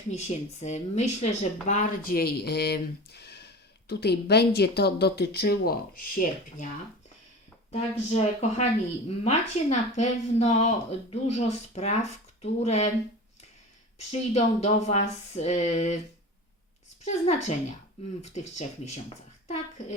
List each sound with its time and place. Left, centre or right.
0.1 s speech: left
7.7 s speech: left
14.1 s speech: left
17.1 s speech: left